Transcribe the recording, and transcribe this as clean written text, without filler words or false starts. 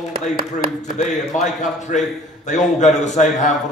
They prove to be. In my country, they all go to the same handful.